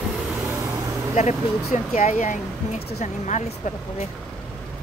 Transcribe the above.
La reproducción que haya en estos animales para poder.